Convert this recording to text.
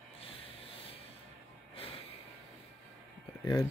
But yeah,